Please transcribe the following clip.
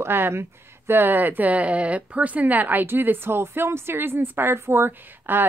The person that I do this whole film series inspired for,